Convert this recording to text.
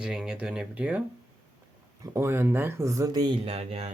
Renge dönebiliyor. O yönden hızlı değiller yani.